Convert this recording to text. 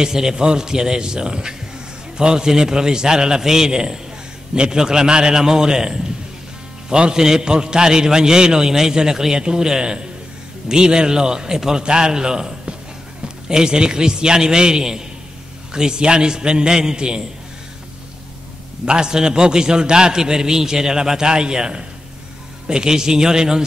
Essere forti adesso, forti nel professare la fede, nel proclamare l'amore, forti nel portare il Vangelo in mezzo alle creature, viverlo e portarlo, essere cristiani veri, cristiani splendenti. Bastano pochi soldati per vincere la battaglia, perché il Signore non